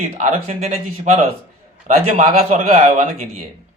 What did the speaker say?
आरक्षण देण्याची शिफारस राज्य मागासवर्ग आयोगानं केली आहे.